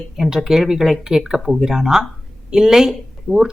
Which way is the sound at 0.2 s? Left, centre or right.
Centre.